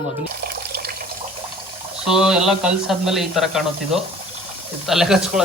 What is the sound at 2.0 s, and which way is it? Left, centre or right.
Speech, centre.